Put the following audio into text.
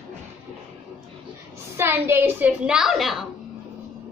Sundays with Now Now.